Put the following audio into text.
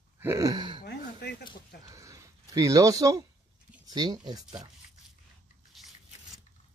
Bueno, te dice cortar. Filoso, sí está.